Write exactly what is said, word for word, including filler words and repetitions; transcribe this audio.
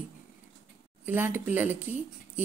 ఇలాంటి పిల్లలకి.